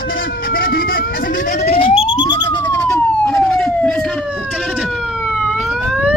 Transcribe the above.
আপনারা দ্রুত অ্যাসেম্বলি পয়েন্টের দিকে যান। ইতিমধ্যে আপনারা দেখতে পাচ্ছেন আমাদের মাঝে রেসলার চলে এসেছে।